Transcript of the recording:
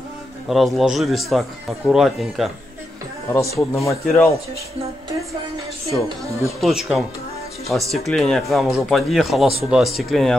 Разложились так аккуратненько. Расходный материал. Все, биточком. Остекление к нам уже подъехало сюда. Остекление.